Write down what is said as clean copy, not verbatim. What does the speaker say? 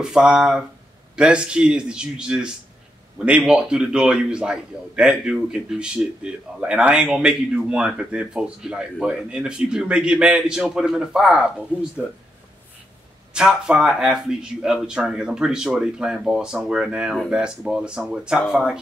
Five best kids that you just, when they walk through the door, you was like, yo, that dude can do shit. That, and I ain't gonna make you do one because then folks will be like, but, and a few people may get mad that you don't put them in the five, but who's the top five athletes you ever trained? Because I'm pretty sure they playing ball somewhere now, basketball or somewhere. Top five.